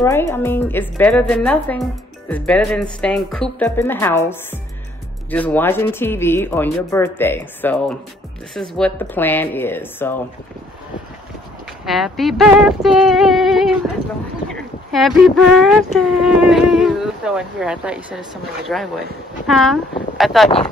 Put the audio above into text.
Right? I mean, it's better than nothing. It's better than staying cooped up in the house, just watching TV on your birthday. So this is what the plan is. So happy birthday. Happy birthday. Thank you. So in here, I thought you said it's somewhere in the driveway. Huh? I thought you